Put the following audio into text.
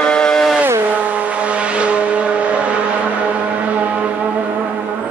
(no speech)